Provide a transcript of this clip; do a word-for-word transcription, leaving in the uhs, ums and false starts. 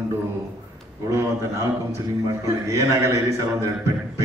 ಕೊಡು ಅಂತ ನಾವು ಕೌನ್ಸಿಲಿಂಗ್ ಮಾಡ್ಕೊಂಡು, ಏನಾಗಲ್ಲ ಇರಿ ಸರ್, ಒಂದೆರಡು.